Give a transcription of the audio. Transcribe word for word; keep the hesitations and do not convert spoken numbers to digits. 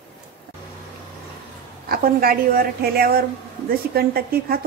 आपण गाडीवर ठेल्यावर जशी कंटक्की खातो.